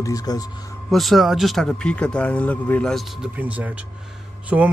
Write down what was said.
These guys. But I just had a peek at that and I realized the pin's out. So what